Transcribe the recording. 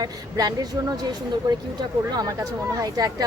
ব্র্যান্ডের জন্য যে সুন্দর করে কিউটা করলো, আমার কাছে মনে হয় এটা একটা।